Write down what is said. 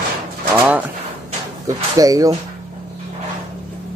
Đó, cực kỳ luôn.